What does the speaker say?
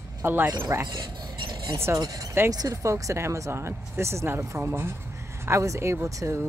a lighter racket. And so thanks to the folks at Amazon, this is not a promo, I was able to